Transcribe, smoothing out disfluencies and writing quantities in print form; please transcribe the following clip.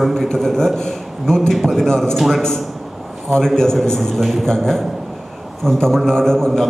கிட்டத்தட்ட 116 students all India சர்வீசஸில் இருக்காங்க, from Tamil Nadu and.